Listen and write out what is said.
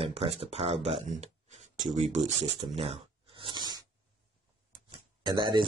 And press the power button to reboot system now. And that is